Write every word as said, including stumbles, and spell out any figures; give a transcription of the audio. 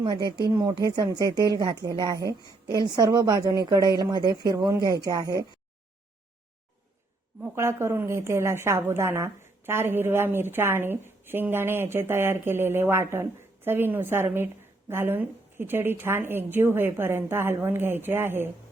मध्ये तीन मोठे चमचे तेल घातलेले आहे. तेल सर्व बाजूनी कढईमध्ये फिरवून घ्यायचे आहे. मोकळा करून घेतलेला साबुदाणा, चार हिरव्या मिरच्या आणि शेंगदाणे याचे तयार केलेले वाटण, चवीनुसार मीठ घालून खिचडी छान एकजीव होईपर्यंत हलवून घ्यायचे आहे.